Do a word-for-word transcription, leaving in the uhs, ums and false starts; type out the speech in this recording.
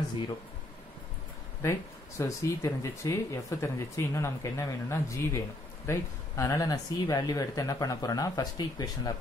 Zero, right? So C தெரிஞ்சிச்சு, F தெரிஞ்சிச்சு. இன்னும் நமக்கு என்ன வேணும்னா ஜி வேணும், ரைட்? அதனால் நான் சி வேல்யூ எடுத்து என்ன பண்ண போறேன்னா, ஃபர்ஸ்ட் ஈக்குவேஷனில்.